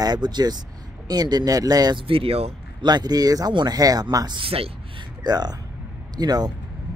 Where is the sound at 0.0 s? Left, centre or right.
Right.